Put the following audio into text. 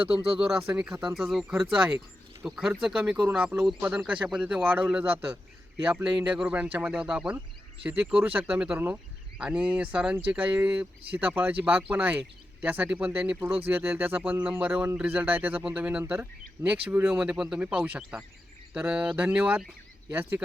तुमचा जो रासायनिक खतांचा जो खर्च आहे तो खर्च कमी करून आपलं उत्पादन कशा पद्धतीने वाढवलं जातं हे आपल्या इंडिया ग्रो ब्रँडच्या माध्यमातून आपण शेती करू शकता मित्रांनो. आणि सरांची काही सीताफळाची बाग पण आहे, त्यासाठी पण त्यांनी प्रोडक्ट्स घेतले, त्याचा पण नंबर 1 रिझल्ट आहे, त्याचा पण तुम्ही नंतर नेक्स्ट व्हिडिओमध्ये पण तुम्ही पाहू शकता. तर धन्यवाद. याच ठिकाणी.